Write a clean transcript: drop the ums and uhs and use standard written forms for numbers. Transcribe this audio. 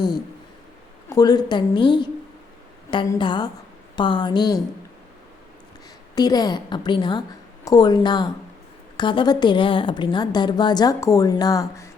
குளிர் தண்ணி டண்டா பானி. திற அப்படின்னா கோல்னா. கதவை திற அப்படின்னா தர்வாஜா கோல்னா.